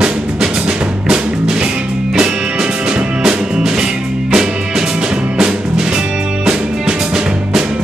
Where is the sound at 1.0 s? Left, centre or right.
Right.